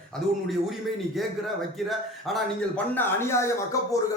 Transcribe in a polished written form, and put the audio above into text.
அது உன்னுடைய உரிமை, நீ கேட்குற வைக்கிற. ஆனால் நீங்கள் பண்ண அநியாயம் அக்கப்போர்கள்.